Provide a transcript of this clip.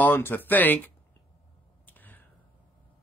On to thank.